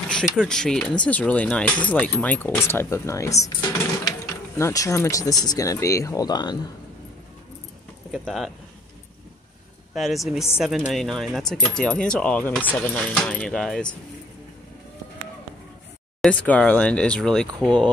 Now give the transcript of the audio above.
Trick or treat, and this is really nice. This is like Michael's type of nice. Not sure how much this is going to be. Hold on. Look at that. That is going to be $7.99. That's a good deal. These are all going to be $7.99, you guys. This garland is really cool.